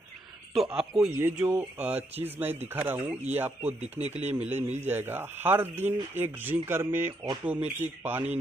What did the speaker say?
तो आपको ये जो चीज़ मैं दिखा रहा हूँ ये आपको दिखने के लिए मिल जाएगा। हर दिन एक ड्रिंकर में ऑटोमेटिक पानी।